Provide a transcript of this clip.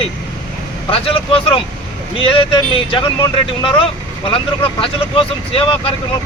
ప్రజల కోసం మీ ఏదైతే మీ జగన్మోహన్ రెడ్డి ఉన్నారో వాళ్ళందరూ కూడా ప్రజల కోసం సేవా కార్యక్రమం.